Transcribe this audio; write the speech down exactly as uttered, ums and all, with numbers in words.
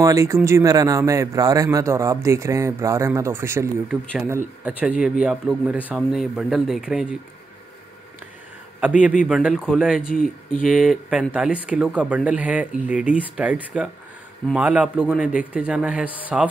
वालेकुम जी, मेरा नाम है इब्रार अहमद और आप देख रहे हैं Ibrar Ahmed official YouTube channel. अच्छा जी, अभी आप लोग मेरे सामने ये बंडल देख रहे हैं जी। अभी अभी बंडल खोला है जी। ये पैंतालीस किलो का बंडल है लेडीज़ टाइट्स का। माल आप लोगों ने देखते जाना है, साफ़।